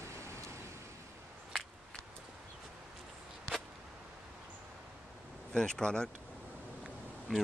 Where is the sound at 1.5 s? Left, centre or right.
Centre.